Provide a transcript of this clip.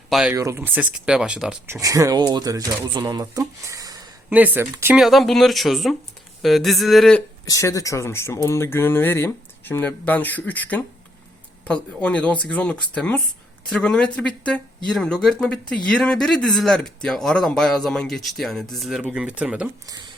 Baya yoruldum. Ses gitmeye başladı artık çünkü o derece uzun anlattım. Neyse, kimyadan bunları çözdüm. Dizileri şeyde çözmüştüm. Onun da gününü vereyim. Şimdi ben şu 3 gün 17, 18, 19 Temmuz trigonometri bitti. 20 logaritma bitti. 21'i diziler bitti. Yani aradan bayağı zaman geçti yani. Dizileri bugün bitirmedim.